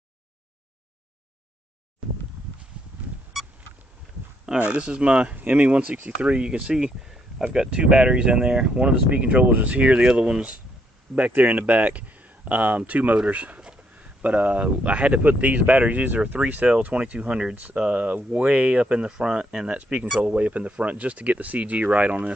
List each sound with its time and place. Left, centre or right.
4.6 s speech: centre